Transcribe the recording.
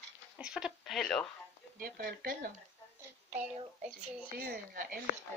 It's for the pelo. Yeah, para el pelo. Pelo. Sí, la L es para.